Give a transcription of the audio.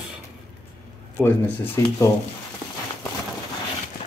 Pues necesito.